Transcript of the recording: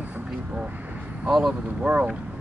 From people all over the world.